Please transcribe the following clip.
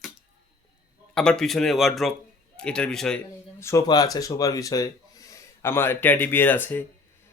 আমার পিছনে ওয়ার্ড্রপ, এটার বিষয়ে, সোফা আছে, সোফার বিষয়ে, আমার টেডি বিয়ার আছে।